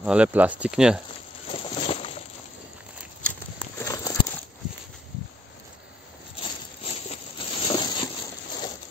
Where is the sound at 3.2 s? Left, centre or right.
Centre.